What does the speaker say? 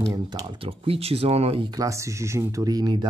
Nient'altro. Qui ci sono i classici cinturini da